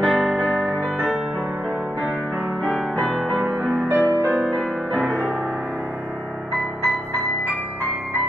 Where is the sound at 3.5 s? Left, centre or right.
Centre.